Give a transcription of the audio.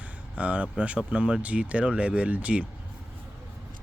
আর আপনার shop number G13, level জি।